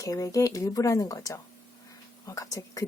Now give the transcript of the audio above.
계획의 일부라는 거죠. 갑자기 그